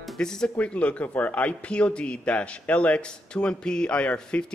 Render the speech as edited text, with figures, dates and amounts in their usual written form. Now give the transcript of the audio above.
This is a quick look of our IPOD-LX 2MP IR50